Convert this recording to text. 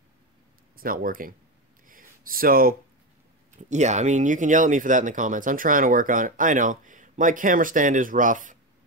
It's not working. So, yeah, I mean, you can yell at me for that in the comments. I'm trying to work on it. I know. My camera stand is rough.